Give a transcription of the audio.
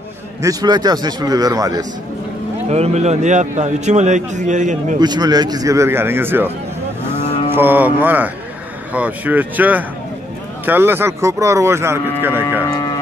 Necha pul aytyapsiz, necha pulga bermadingiz? 4 million deyapman. 3 million 200 ga berganim yo'q. 3 million 200 ga berganingiz yo'q. Xo'p, mana. Xo'p, shvedcha kalla sal ko'proq rivojlanib ketgan ekan.